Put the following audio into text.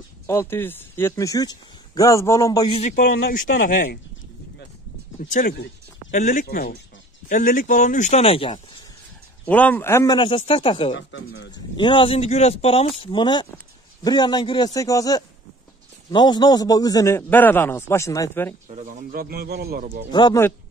673. Gaz balon bor, 100lik balondan 3 tane hang. Nechalik u? 50likmi u? 50lik balonni 3 tane ekan. Ular hamma narsasi taq-taqi. Endi hozir endi ko'rsatib boramiz. Buni bir yandan ko'rsatsak hozir nosi bor o'zini beradaningiz. Boshini aytib bering. Beradanım родной balonlari bor. Родной.